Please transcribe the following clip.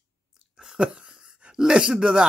Listen to that.